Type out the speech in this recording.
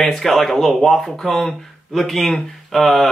It's got like a little waffle cone looking